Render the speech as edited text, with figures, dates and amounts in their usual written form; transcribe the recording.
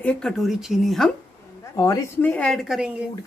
एक कटोरी चीनी हम और इसमें ऐड करेंगे।